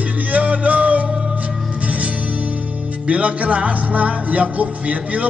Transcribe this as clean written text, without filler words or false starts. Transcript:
Byla krásná jako květy.